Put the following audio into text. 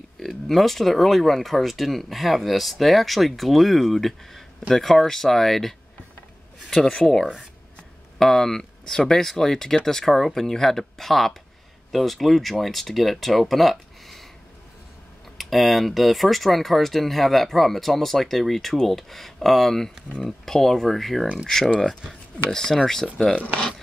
Most of the early run cars didn't have this. They actually glued the car side to the floor. So basically, to get this car open, you had to pop those glue joints to get it to open up. And the first run cars didn't have that problem. It's almost like they retooled. Pull over here and show the center, the.